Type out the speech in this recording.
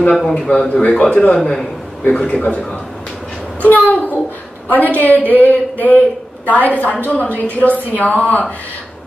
나쁜 기분 나쁜데 왜 꺼지라는, 왜 그렇게까지 가? 그냥 만약에 나에 대해서 안 좋은 감정이 들었으면.